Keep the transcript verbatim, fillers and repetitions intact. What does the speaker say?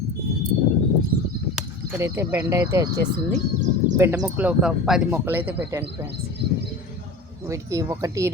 ఇక్కడైతే బెండ అయితే వచ్చేసింది. బెండ మొక్కలు ఒక పది మొక్కలు అయితే పెట్టాను ఫ్రెండ్స్. వీటికి ఒకటి.